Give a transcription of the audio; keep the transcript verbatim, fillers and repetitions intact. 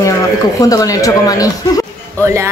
Junto con el chocomaní. Hola.